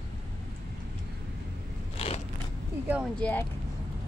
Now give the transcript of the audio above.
You going, Jack?